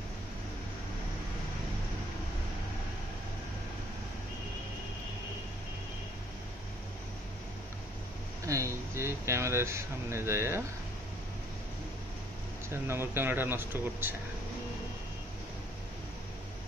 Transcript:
এই যে ক্যামেরার সামনে যায়, 4 নম্বর ক্যামেরাটা নষ্ট করছে।